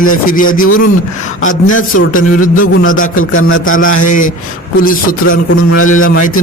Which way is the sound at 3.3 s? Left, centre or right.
Left.